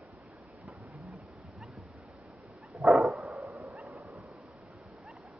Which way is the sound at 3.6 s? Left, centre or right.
Right.